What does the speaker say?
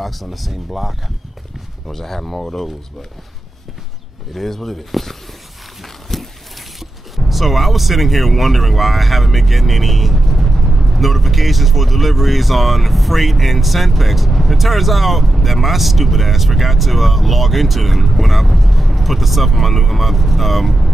Box on the same block. I wish I had more of those, but it is what it is. So I was sitting here wondering why I haven't been getting any notifications for deliveries on Frayt and Senpex. It turns out that my stupid ass forgot to log into them when I put the stuff on my